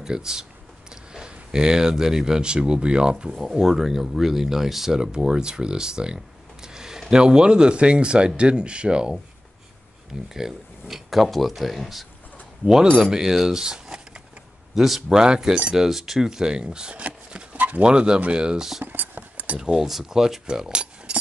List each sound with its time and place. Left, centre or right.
0.0 s speech: centre
3.4 s speech: centre
4.9 s speech: centre
10.3 s speech: centre
13.1 s speech: centre
14.8 s speech: centre
15.0 s speech: centre
17.6 s pigeon: right
17.8 s speech: centre
18.9 s a sound: right
19.6 s speech: centre